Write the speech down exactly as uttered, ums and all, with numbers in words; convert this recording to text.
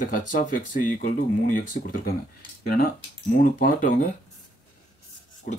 H of x equal to மூணு X கொடுத்துருக்காங்க. என்னன்னா மூணு பார்ட் அவங்க.